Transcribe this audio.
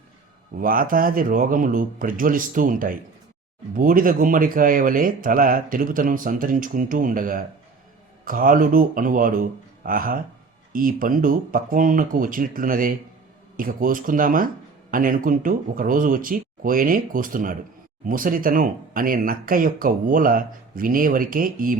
వాతాది రోగములు ప్రజ్వలిస్తూ ఉంటాయి. బూడిద గుమ్మడికాయ వలె తల తెలుపుతనం సంతరించుకుంటూ ఉండగా కాలుడు అనువాడు, ఆహా, ఈ పండు పక్వమునకు వచ్చినట్లున్నదే, ఇక కోసుకుందామా అని అనుకుంటూ ఒకరోజు వచ్చి కోయనే కోస్తున్నాడు. ముసలితనం అనే నక్క యొక్క ఊల వినేవరకే ఈ.